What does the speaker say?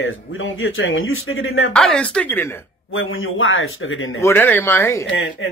We don't get change. When you stick it in that box. I didn't stick it in there. Well, when your wife stuck it in there. Well, that ain't my hand.